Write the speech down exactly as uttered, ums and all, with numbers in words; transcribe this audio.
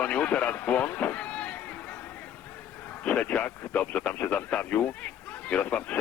Teraz błąd. Trzeciak, dobrze tam się zastawił. Mirosław.